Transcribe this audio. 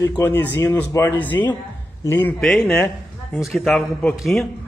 Siliconezinho nos bornezinhos, limpei, né? Uns que estavam com um pouquinho.